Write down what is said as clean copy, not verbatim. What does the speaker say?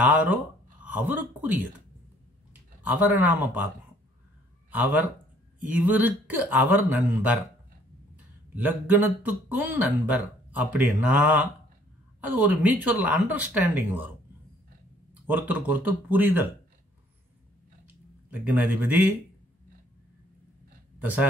யாரோ அவருக்குரியது. அவரை நாம் பார்க்கணும். அவர் இவருக்கு அவர் நண்பர், லக்னத்துக்கும் நண்பர் அப்படின்னா அது ஒரு மியூச்சுவல் அண்டர்ஸ்டாண்டிங் வரும், ஒருத்தருக்கு ஒருத்தர் புரிதல். லக்னாதிபதி தசா.